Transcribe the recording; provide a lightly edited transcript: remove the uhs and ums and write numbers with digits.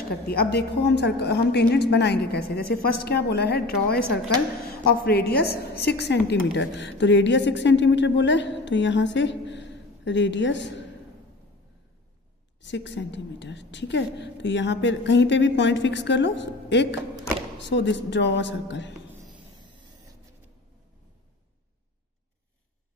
करती है। अब देखो हम टेंजेंट्स बनाएंगे कैसे। जैसे फर्स्ट क्या बोला है, draw a circle of radius 6 centimetre. तो रेडियस 6 सेंटीमीटर बोला है, तो यहाँ से रेडियस 6 सेंटीमीटर, ठीक है। तो यहाँ पे कहीं पे भी पॉइंट फिक्स कर लो एक, so this draw a circle.